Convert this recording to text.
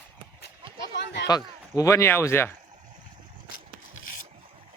પગ ઊભો નહીં આવું છે.